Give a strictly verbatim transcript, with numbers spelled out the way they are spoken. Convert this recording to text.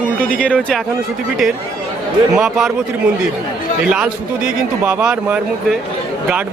উল্টো দিকে রয়েছে একান্ন সতীপীঠের মা পার্বতীর মন্দির। এই লাল সুতো দিয়ে কিন্তু বাবা আর মায়ের মধ্যে গার্ড।